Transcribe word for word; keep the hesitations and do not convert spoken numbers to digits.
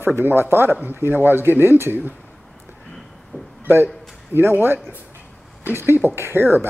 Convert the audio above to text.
Than what I thought, you know, I was getting into. But you know what? These people care about.